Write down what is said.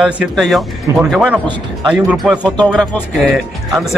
Decirte yo, porque bueno, pues hay un grupo de fotógrafos que han de ser.